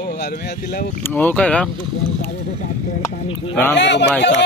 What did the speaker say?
वो कहेगा राम स्वरूप भाई साहब।